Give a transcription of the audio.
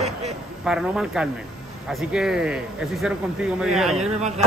Para no marcarme. Así que eso hicieron contigo, me dijeron. Ayer me